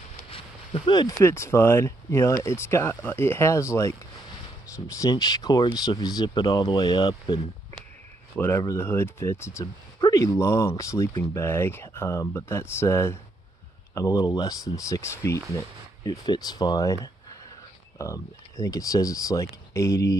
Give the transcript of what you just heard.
The hood fits fine. You know, it has like some cinch cords, so if you zip it all the way up and whatever, the hood fits. It's a pretty long sleeping bag, but that said, I'm a little less than 6 feet and it fits fine. I think it says it's like 80